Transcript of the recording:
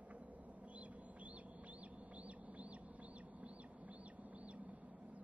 (no speech)